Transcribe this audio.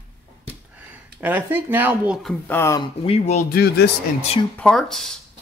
And I think now we will do this in two parts.